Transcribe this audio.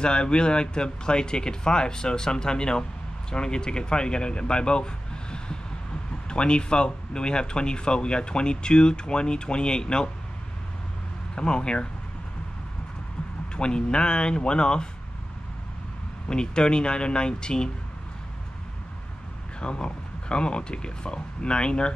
I really like to play ticket 5, so sometimes, you know, if you want to get ticket 5, you gotta buy both. 24. Do we have 24? We got 22, 20, 28. Nope. Come on here. 29, one off. We need 39 or 19. Come on. Come on, ticket 4. Niner.